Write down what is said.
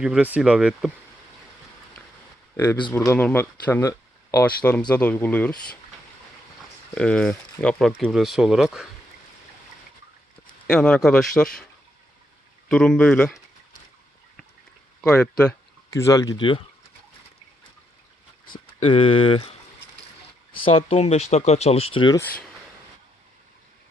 Gübresi ilave ettim. Biz burada normal kendi ağaçlarımıza da uyguluyoruz. Yaprak gübresi olarak. Yani arkadaşlar, durum böyle. Gayet de güzel gidiyor. Saatte 15 dakika çalıştırıyoruz.